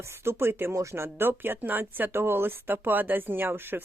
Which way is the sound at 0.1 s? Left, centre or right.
Right.